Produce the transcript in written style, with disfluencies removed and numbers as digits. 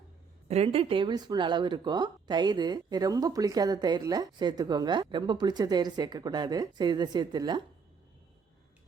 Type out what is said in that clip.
2 table spoon அளவு இருக்கும் தயிர். ரொம்ப புளிக்காத தயிரில் சேர்த்துக்கோங்க. ரொம்ப புளிச்ச தயிர் சேர்க்கக்கூடாது. சரி, இதை சேர்த்துடலாம்.